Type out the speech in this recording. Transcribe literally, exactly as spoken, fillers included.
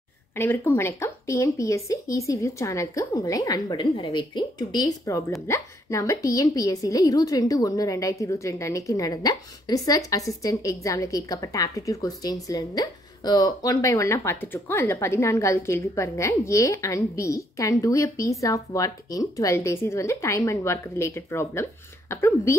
அனைவருக்கும் வணக்கம். TNPSC easy view சேனலுக்கு உங்களை அன்புடன் வரவேற்கிறேன். டுடேஸ் ப்ராப்ளமில் நம்ம டிஎன்பிஎஸ்சியில் இருபத்தி ரெண்டு ஒன்று ரெண்டாயிரத்தி இருபத்தி ரெண்டு அன்னைக்கு நடந்த ரிசர்ச் அசிஸ்டன்ட் எக்ஸாமில் கேட்கப்பட்ட ஆப்டிடியூட் கொஸ்டின்ஸ்லேருந்து ஒன் பை ஒன்னாக பார்த்துட்ருக்கோம். அதில் பதினான்காவது கேள்வி பாருங்க. A and B can do a piece of work in twelve days. இது வந்து time and work related problem. அப்புறம் பி.